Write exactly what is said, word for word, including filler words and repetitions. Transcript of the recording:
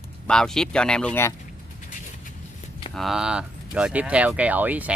Bao ship cho anh em luôn nha. À, rồi tiếp theo cây ổi.